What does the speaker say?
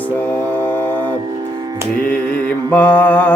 സ രി മ.